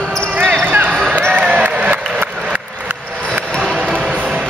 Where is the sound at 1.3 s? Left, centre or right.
Right.